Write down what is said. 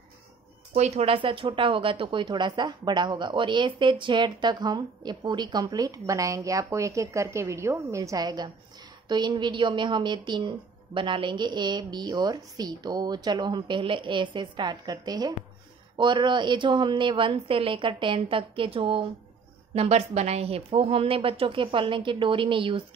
कोई थोड़ा सा छोटा होगा तो कोई थोड़ा सा बड़ा होगा। और ए से जेड तक हम ये पूरी कंप्लीट बनाएंगे। आपको एक एक करके वीडियो मिल जाएगा। तो इन वीडियो में हम ये तीन बना लेंगे, ए, बी और सी। तो चलो हम पहले ए से स्टार्ट करते हैं। और ये जो हमने 1 से लेकर 10 तक के जो नंबर्स बनाए हैं वो हमने बच्चों के पलने की डोरी में यूज़।